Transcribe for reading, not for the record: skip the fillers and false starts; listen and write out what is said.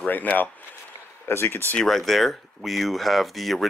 Right now, as you can see right there, we have the original.